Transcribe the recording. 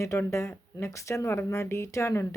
ണ്ട്. നെക്സ്റ്റ് എന്ന് പറയുന്നത് ഡീറ്റാൻ ഉണ്ട്.